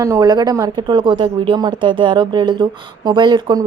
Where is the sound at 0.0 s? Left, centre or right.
Centre.